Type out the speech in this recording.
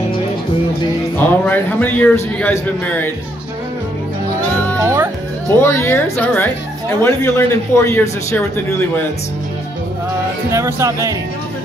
All right, how many years have you guys been married? 4. 4 years, all right. And what have you learned in 4 years to share with the newlyweds? To never stop dating.